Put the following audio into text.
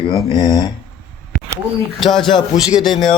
지금 예. 자, 보시게 되면.